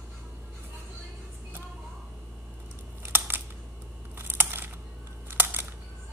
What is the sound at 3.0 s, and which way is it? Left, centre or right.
Crumpling, right.